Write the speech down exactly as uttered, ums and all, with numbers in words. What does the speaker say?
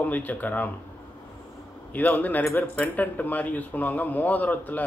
கோமதி சக்கரம். இதை வந்து நிறைய பேர் பென்டென்ட் மாதிரி யூஸ் பண்ணுவாங்க. மோதிரத்தில்.